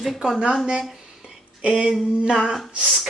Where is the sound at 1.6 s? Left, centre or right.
Right.